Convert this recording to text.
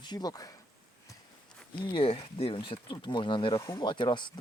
Бджілок. І дивимося, тут можна не рахувати. Раз,